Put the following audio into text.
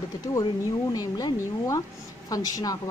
கொடுத்துட்டு ஒரு நியூ நேமில் நியூவாக ஃபங்க்ஷன் ஆகும்.